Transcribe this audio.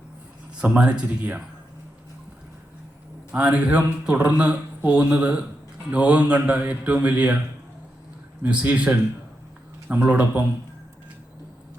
സമ്മാനിച്ചിരിക്കുകയാണ്. ആ അനുഗ്രഹം തുടർന്ന് പോകുന്നത് ലോകം കണ്ട ഏറ്റവും വലിയ മ്യൂസീഷ്യൻ നമ്മളോടൊപ്പം.